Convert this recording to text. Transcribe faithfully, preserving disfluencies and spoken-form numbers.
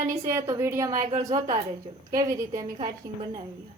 છે તો વિડીયોમાં આગળ જોતા રહેજો કેવી રીતે અમે ખારશીંગ બનાવીએ.